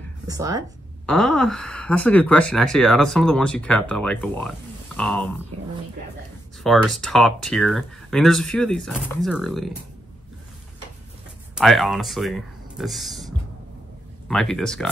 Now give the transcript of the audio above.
The sloth? That's a good question. Actually, out of some of the ones you kept, I liked a lot. Here, let me grab it. As far as top tier, I mean, there's a few of these. I mean, these are really... I honestly, this might be this guy.